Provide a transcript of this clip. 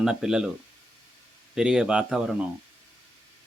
పిల్లలు పెరిగే వాతావరణం.